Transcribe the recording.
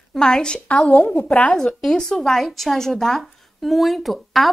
Mas a longo prazo, isso vai te ajudar muito a